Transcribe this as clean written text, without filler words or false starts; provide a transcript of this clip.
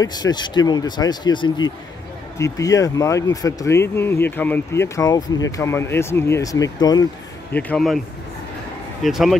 Volksfeststimmung. Das heißt, hier sind die Biermarken vertreten. Hier kann man Bier kaufen, hier kann man essen, hier ist McDonald's, hier kann man... Jetzt haben wir